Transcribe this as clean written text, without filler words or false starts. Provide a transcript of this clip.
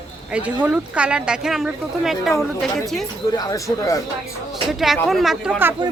এই যে হলুদ কালার দেখেন, আমরা প্রথমে একটা হলুদ দেখেছি, 250 টাকা। সেটা এখন মাত্র কাপড়ের।